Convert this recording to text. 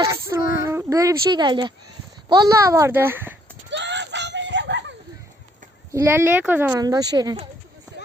Böyle bir şey geldi. Vallahi vardı. İlerleyek o zaman, boş verin.